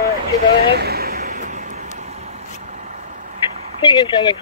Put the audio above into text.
To go ahead. You can send me.